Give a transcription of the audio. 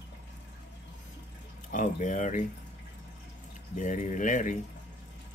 Oh, very, very Larry.